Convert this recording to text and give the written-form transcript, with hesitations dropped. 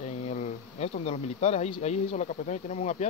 En esto de los militares, ahí se hizo la capitanía y tenemos un apiario.